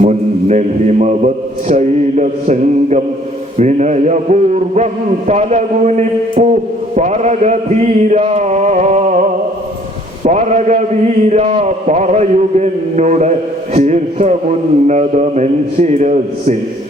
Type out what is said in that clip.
മുന്നിൽ ഹിമവത് ശൈലശൃംഗം വിനയപൂർവം തലകുനിപ്പു പറകധീരാ പറകവീരാ പറയുകെന്നുടെ ശീർഷമുന്നതമെൻ ശിരസിൽ.